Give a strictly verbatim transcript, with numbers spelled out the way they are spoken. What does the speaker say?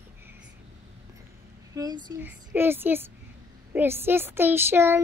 Resist. Resist, resistation.